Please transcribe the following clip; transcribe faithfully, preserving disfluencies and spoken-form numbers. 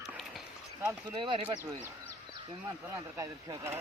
चालतो लय भारी पाठवली. तुम्ही म्हणता नंतर काहीतरी खेळ करा.